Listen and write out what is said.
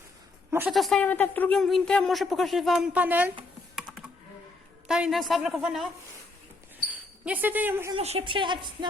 Może dostaniemy tak drugą windę, może pokażę wam panel. Ta winda jest zablokowana. Niestety nie możemy się przejechać na